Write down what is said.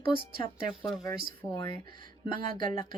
Filipos chapter 4 verse 4, mga.